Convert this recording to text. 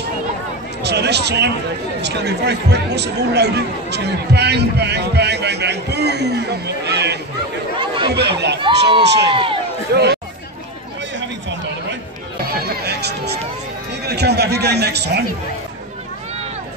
So this time, it's going to be very quick. Once they've all loaded, it's going to be bang, bang, bang, bang, bang, boom at the end. With a bit of luck, so we'll see. Right. Are you having fun, by the way? Excellent stuff. You're going to come back again next time.